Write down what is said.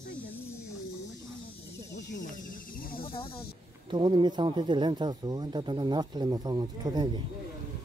ད་འོ་ནི་མི་ཚང་མ་ཕལ་ཆེར་ལེན་ཚར་སོང་། ད་ད་ལྟ་ནར་སི་ལེན་མ་ཚར་ང་ཚོ་འཕྲོད་བསྟེན་གྱི།